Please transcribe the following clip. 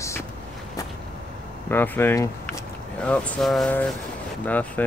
Nothing. The outside, nothing.